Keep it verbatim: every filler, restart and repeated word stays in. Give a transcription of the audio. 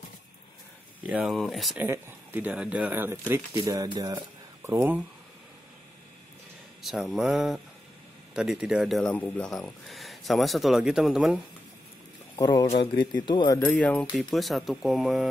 Yang S E tidak ada elektrik, tidak ada chrome, sama tadi tidak ada lampu belakang. Sama satu lagi teman-teman, Corolla Great itu ada yang tipe satu koma.